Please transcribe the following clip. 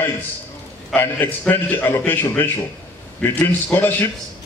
And expenditure allocation ratio between scholarships.